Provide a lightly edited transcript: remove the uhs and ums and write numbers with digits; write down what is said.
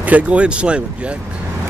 Okay, go ahead and slam it, Jack.